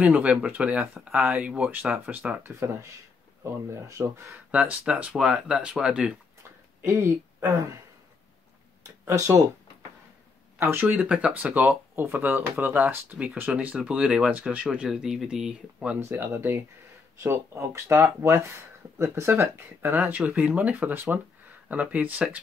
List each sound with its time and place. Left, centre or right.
0.0 s speech: right
2.4 s speech: right
3.9 s speech: right
4.5 s speech: centre
7.0 s speech: right
8.8 s speech: right
10.6 s speech: right
10.9 s speech: right
11.5 s speech: right
13.6 s speech: right
16.0 s speech: right
20.0 s speech: right